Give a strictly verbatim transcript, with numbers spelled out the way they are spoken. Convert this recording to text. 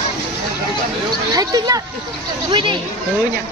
Hai nya. Wih. Nya.